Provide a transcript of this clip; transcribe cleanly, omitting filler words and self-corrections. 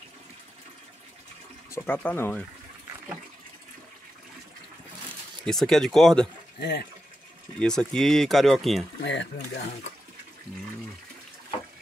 Só catar não, hein? Isso aqui é de corda? É. E esse aqui, carioquinha? É, frango de arranco.